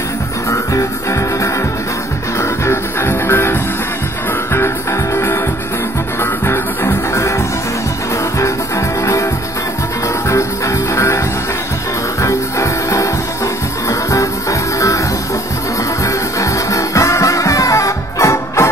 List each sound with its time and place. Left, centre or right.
2.6 s music: left
5.1 s music: left
6.4 s music: left
12.2 s music: left
16.3 s music: left